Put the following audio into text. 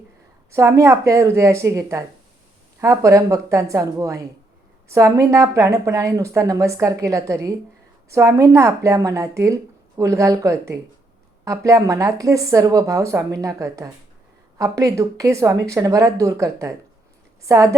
स्वामी आपल्या हृदयाशी घेतात. हा परमभक्तांचा अनुभव आहे. स्वामींना प्राणपणाने नुसता नमस्कार केला तरी स्वामींना आपल्या मनातील उलघाल कळते. आपल्या मनातले सर्व भाव स्वामींना कळतात. आपली दुःखे स्वामी क्षणभरात दूर करतात. साधक.